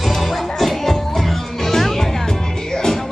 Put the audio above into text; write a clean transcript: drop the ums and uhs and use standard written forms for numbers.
Wala.